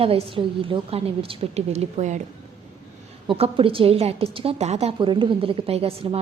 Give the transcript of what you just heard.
వయసులో ఈ లోకాన్ని విడిచిపెట్టి వెళ్ళిపోయాడు. ఒకప్పుడు చైల్డ్ ఆర్టిస్ట్గా దాదాపు 200కి పైగా సినిమా.